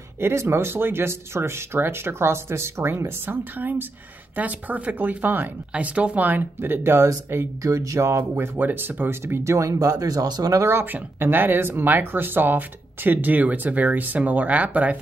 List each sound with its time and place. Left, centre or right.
0.2 s speech: right
3.3 s speech: right
7.6 s speech: right
8.2 s speech: right
9.2 s speech: right
10.6 s speech: right